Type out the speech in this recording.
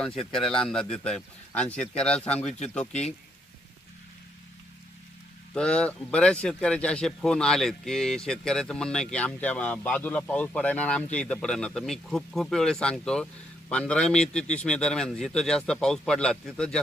शेतकऱ्याला अंदाज देत आहे आणि शेतकऱ्याला सांगू इच्छितो की तर बऱ्याच शेतकऱ्याचे असे फोन आलेत की शेतकऱ्याचं म्हणणं आहे की आमच्या बाजूला पाऊस पडायना आणि आमच्या इथं पडेना. तर मी खूप खूप वेळेस सांगतो, 15 मे ते 30 मे दरम्यान जिथं जास्त पाऊस पडला तिथं जास्त.